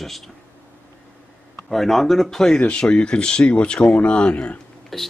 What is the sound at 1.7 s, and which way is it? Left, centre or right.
Speech, centre.